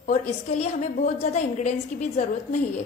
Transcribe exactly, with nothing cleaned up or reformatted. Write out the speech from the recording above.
और इसके लिए हमें बहुत ज़्यादा इंग्रेडिएंट्स की भी ज़रूरत नहीं है।